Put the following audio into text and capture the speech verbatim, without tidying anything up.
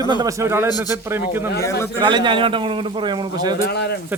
പക്ഷെ ഒരാളെ എന്നെ പ്രേമിക്കുന്നുണ്ട്, ഒരാളെ ഞാനുമായിട്ട് അങ്ങോട്ടും ഇങ്ങോട്ടും പറയാൻ പോണു. പക്ഷെ അത്.